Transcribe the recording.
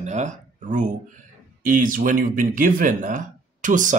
Rule is when you've been given two